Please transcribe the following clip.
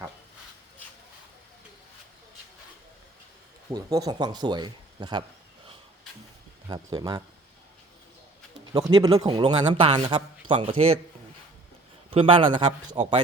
ครับ หูสะโพกสองฝั่งสวยนะครับ นะครับ สวยมาก รถคันนี้เป็นรถของโรงงานน้ำตาลนะครับ ฝั่งประเทศ เพื่อนบ้านเรานะครับ ออกไป